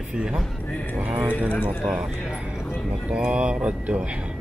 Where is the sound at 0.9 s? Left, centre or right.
Right.